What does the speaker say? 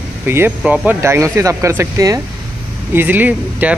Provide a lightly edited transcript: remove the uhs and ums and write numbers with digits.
तो ये proper diagnosis आप कर सकते हैं ईजिली। टैप।